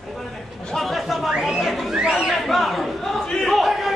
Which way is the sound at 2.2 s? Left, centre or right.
Centre.